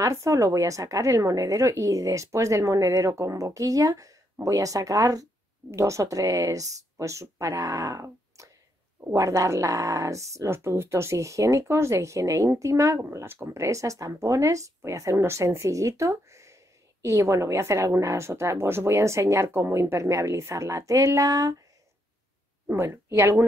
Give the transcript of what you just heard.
Marzo lo voy a sacar el monedero y después del monedero con boquilla voy a sacar dos o tres pues para guardar los productos higiénicos de higiene íntima, como las compresas, tampones. Voy a hacer uno sencillito y bueno, voy a hacer algunas otras. Os voy a enseñar cómo impermeabilizar la tela. Bueno, y algunas.